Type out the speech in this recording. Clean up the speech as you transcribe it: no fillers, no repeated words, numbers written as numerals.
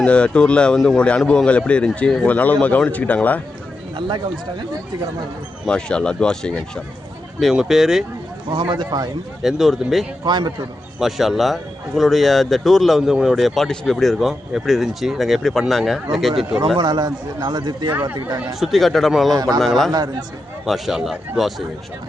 இந்த டூரில் வந்து உங்களுடைய அனுபவங்கள் எப்படி இருந்துச்சு? உங்களை நல்ல கவனிச்சுக்கிட்டாங்களா? நல்லா கவனிச்சிட்டாங்க, திருப்திகரமாக இருந்தது. மாஷா அல்லா, துவா செய்யுங்க இன்ஷா அல்லாஹ். தம்பி, உங்கள் பேர்? முகமது ஃபாயிம். எந்த ஊர் தம்பி? கோயம்புத்தூர். மாஷா அல்லா. உங்களுடைய இந்த டூரில் வந்து உங்களுடைய பார்ட்டிசிபேட் எப்படி இருக்கும், எப்படி இருந்துச்சு, நாங்கள் எப்படி பண்ணாங்க இந்த கேஜி டூரில்? ரொம்ப நல்லா இருந்துச்சு, நல்லா திருப்தியாக பார்த்துக்கிட்டாங்க. சுற்றி காட்ட இடம் நல்லா பண்ணாங்களா? நல்லா இருந்துச்சு. மாஷா அல்லா, துவா செய்யுங்க இன்ஷா அல்லாஹ்.